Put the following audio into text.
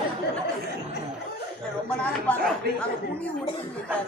ரொம்ப நேரம் பார்க்க அந்த துணி முடிச்சு.